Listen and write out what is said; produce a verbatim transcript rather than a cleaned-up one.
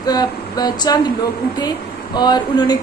चंद लोग उठे और उन्होंने।